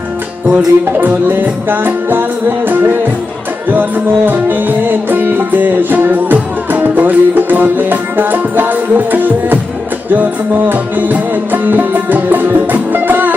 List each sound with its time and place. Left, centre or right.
0.5 s music: right
10.7 s music: right